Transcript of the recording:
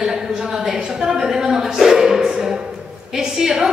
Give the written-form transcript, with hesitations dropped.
Che usano adesso, però bevevano l'assenzio e si.